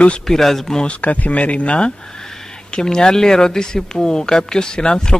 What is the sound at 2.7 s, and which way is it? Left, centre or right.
Speech, centre.